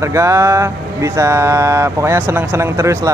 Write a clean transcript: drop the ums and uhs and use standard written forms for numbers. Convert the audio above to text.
Bisa pokoknya senang-senang terus lah.